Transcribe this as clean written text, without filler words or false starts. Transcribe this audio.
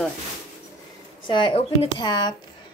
So I open the tap.